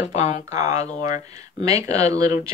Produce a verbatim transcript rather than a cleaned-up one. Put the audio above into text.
A phone call or make a little.